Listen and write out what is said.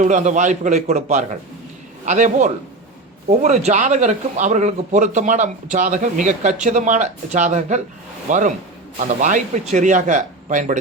அந்த வாய்ப்புகளை கொடுப்பார்கள். அதேபோல் ஒவ்வொரு ஜாதகருக்கும் அவர்களுக்கு பொருத்தமான ஜாதகங்கள், மிக கச்சிதமான ஜாதகங்கள் வரும். அந்த வாய்ப்பை சரியாக பயன்படுத்தி.